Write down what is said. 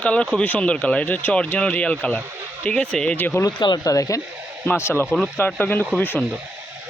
Colour খুবই সুন্দর colour, এটা হচ্ছে original Real colour, ঠিক আছে। এই যে হলুদ কালারটা দেখেন, মাশাআল্লাহ, হলুদ কালারটাও কিন্তু খুবই সুন্দর।